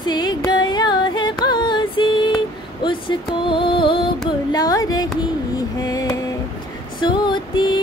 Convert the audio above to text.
से गया है गाजी, उसको बुला रही है। सोती।